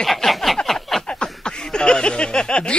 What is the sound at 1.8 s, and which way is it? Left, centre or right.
Speech, left.